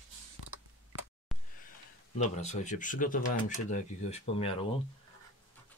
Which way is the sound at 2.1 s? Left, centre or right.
Centre.